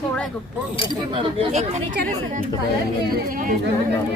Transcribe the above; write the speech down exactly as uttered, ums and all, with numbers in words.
एक मिनिट.